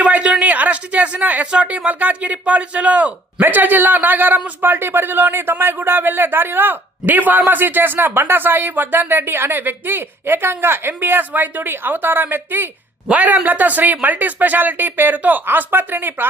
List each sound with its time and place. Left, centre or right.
0.0 s speech: centre